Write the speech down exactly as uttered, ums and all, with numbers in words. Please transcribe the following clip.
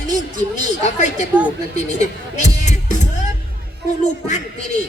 ลิงจิมมี่ก็ไฟจะดูดนั่นทีนี่แม่ ผู้รูปปั้นทีนี่